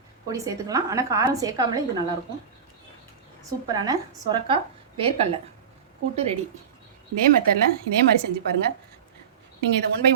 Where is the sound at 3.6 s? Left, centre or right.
Centre.